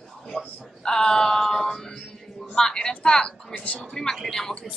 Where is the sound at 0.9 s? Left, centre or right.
Centre.